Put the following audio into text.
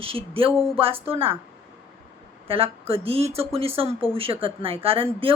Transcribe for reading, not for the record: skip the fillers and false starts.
देव उभा असतो ना, त्याला कधीच कुणी संपवू शकत नाही, कारण देव.